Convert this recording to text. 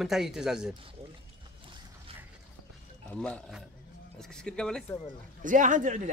ምንታይ እዩ ትእዛዝ ዝህብ? ኣማ፣ እስኪ ድገመለይ። እዚኣ ሓንቲ ዕድል።